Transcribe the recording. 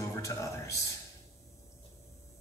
Over to others.